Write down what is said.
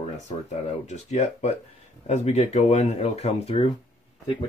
We're going to sort that out just yet, but as we get going, it'll come through. Take my